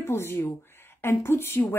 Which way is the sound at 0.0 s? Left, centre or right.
Left.